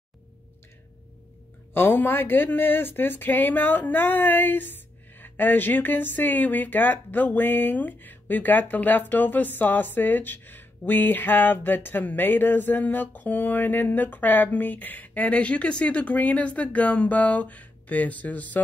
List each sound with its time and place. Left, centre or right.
1.7 s speech: left